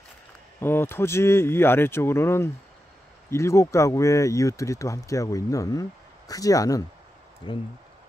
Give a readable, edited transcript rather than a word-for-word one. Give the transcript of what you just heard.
토지 위 아래쪽으로는 7가구의 이웃들이 또 함께하고 있는 크지 않은 이런